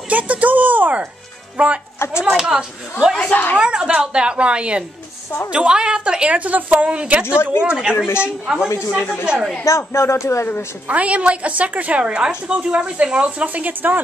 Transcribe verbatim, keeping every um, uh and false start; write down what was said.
Get the door! Ryan, oh my gosh, what is so hard about that, Ryan? Sorry. Do I have to answer the phone, get the door, and everything? I'm like a secretary. No, no, don't do intermission. I am like a secretary. I have to go do everything or else nothing gets done.